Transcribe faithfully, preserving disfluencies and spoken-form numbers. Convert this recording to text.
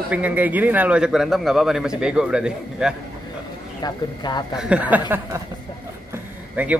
Kuping yang kayak gini, nah lu ajak berantem nggak apa-apa nih, masih bego berarti ya. ขอบคุณครับขอบคุณครับ Thank you.